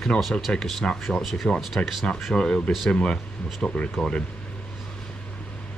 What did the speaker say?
You can also take a snapshot, so if you want to take a snapshot, it'll be similar. We'll stop the recording.